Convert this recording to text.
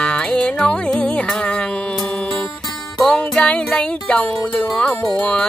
Nói hàng con gái lấy chồng lửa mùa.